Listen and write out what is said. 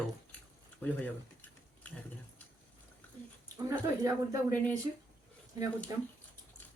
ওই হয়ে যাবে একদিনে। আমরা তো হীরাকুদটা ঘুরে নিয়েছি, হীরাকুদ ড্যাম।